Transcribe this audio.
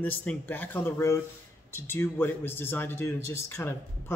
This thing back on the road to do what it was designed to do and just kind of